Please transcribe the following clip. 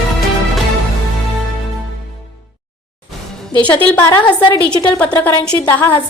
देशातील 12,000 डिजिटल पत्रकारांची 10,000.